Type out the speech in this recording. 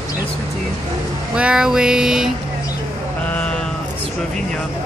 Yes, we did. Where are we? Slovenia.